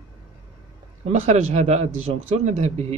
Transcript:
ومخرج هذا ال disjoncteur نذهب به.